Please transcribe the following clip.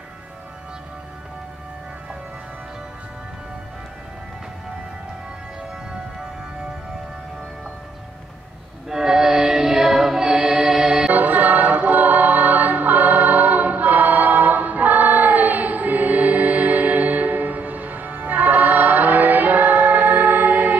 Để nhiệm ra quan không cảm thấy gì. Tại đây.